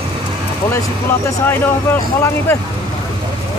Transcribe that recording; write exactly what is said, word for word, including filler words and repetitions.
Boleh si kulate sai do holangi be.